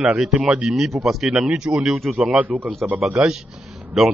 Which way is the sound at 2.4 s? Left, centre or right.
Right.